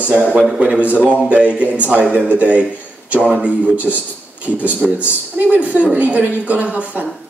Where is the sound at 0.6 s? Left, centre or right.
Right.